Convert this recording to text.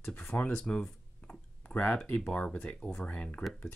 To perform this move, grab a bar with an overhand grip with